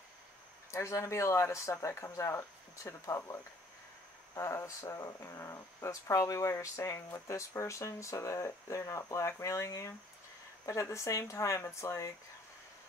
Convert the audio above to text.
There's going to be a lot of stuff that comes out to the public. So, you know, that's probably why you're staying with this person, so that they're not blackmailing you. But at the same time, it's like,